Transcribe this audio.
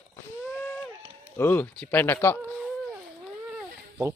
Tsis pais nram koj. Poob.